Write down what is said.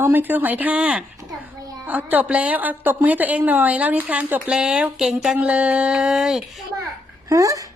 อ๋อมันคือหอยทาก เอาจบแล้วเอาตบมือให้ตัวเองหน่อยเล่านิทานจบแล้ว เก่งจังเลย ฮะ